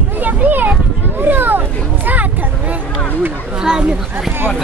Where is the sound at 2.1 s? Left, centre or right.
Right.